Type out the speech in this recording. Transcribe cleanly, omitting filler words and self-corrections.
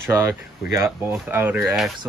Truck. We got both outer axles.